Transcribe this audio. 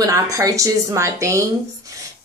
When I purchased my things.